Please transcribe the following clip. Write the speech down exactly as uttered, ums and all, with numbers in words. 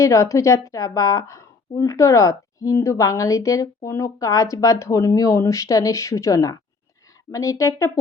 রথযাত্রা বা উল্টো রথ হিন্দু বাঙালিদের কোনো কাজ বা ধর্মীয় অনুষ্ঠানের সূচনা। মানে এটা একটা।